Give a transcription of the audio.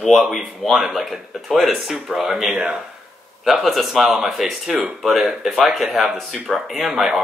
What we've wanted, like a Toyota Supra. I mean, that puts a smile on my face too. But if I could have the Supra and my